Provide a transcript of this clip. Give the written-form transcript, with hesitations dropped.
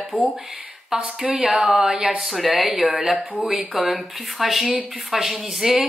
Peau, parce qu'il y a le soleil, la peau est quand même plus fragile, plus fragilisée.